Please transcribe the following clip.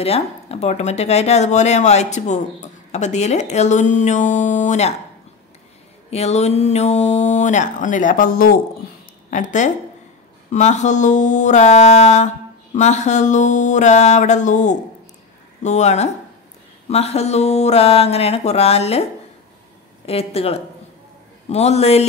വരിക. അപ്പോൾ ഓട്ടോമാറ്റിക്കായിട്ട് അതുപോലെ ഞാൻ വായിച്ചു പോകും. അപ്പോൾ ഇതിൽ എലുന്നൂന എലുന്നൂന ഉണ്ടല്ലേ? അപ്പം ലു. അടുത്ത് മഹ്ലൂറ മഹ്ലൂറ, അവിടെ ലു ലു ആണ്. മഹ്ലൂറ, അങ്ങനെയാണ് ഖുർആനിൽ എഴുത്തുകൾ.